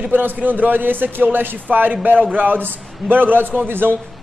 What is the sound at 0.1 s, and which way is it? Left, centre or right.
A man's voice, right.